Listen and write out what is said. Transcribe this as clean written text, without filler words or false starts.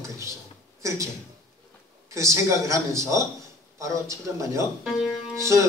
그리스도. 그렇게 그 생각을 하면서 바로 쳐들만요.